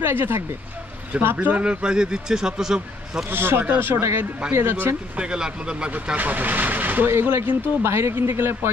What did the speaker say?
প্রাইজে থাকবে। মাত্র প্রাইজে দিচ্ছে 1700 টাকায় পেয়ে যাচ্ছেন। কিনতে গেলে আপনাদের লাগবে 4-5 হাজার টাকা। তো এগুলো কিন্তু বাইরে কিনতে গেলে।